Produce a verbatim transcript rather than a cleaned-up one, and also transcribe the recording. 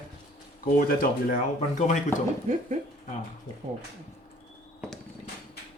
กูจะจบอยู่แล้ว มันก็ไม่ให้กูจบ อ่าหก หก